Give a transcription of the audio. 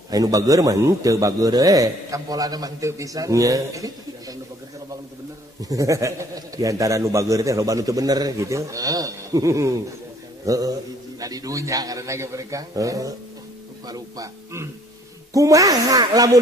Anu bager mah henteu bager we. Kampolana mah henteu pisan. Nya. Di antara nu bager teh loba nu teu bener gitu. Heeh. Nah di dunya karena ge mereka. Heeh. Rupa-rupa. Kumaha lamun.